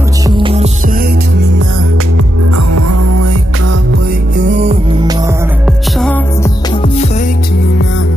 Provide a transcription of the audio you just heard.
What you wanna say to me now? I wanna wake up with you in the morning. Show me there's nothing fake to me now.